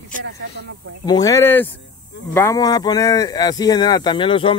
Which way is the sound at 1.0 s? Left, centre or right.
Centre.